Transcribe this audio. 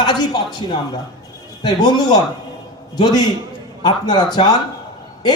কাজই পাচ্ছি না আমরা। তাই বন্ধুগণ, যদি আপনারা চান।